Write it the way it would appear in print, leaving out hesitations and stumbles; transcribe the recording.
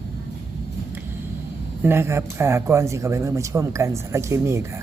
นะครับก่อนสิเข้าไปเบิ่งมาชมกันสำหรับคลิปนี้ก็